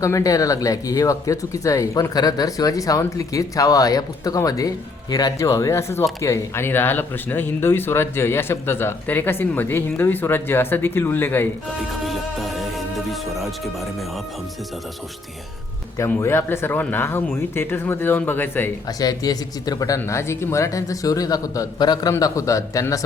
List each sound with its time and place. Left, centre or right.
0.0 s speech: left
12.0 s music: centre
16.0 s speech: left
18.9 s speech: left
22.2 s speech: left